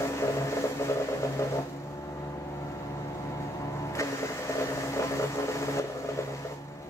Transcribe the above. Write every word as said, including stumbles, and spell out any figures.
(no speech)